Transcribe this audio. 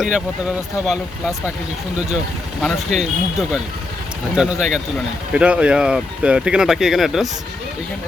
নিরাপত্তা ব্যবস্থা ভালো, প্লাস প্রাকৃতিক সৌন্দর্য মানুষকে মুগ্ধ করে অন্যান্য জায়গার তুলনায়। এটা ঠিকানাটা কি এখানে, অ্যাড্রেস? এখানে।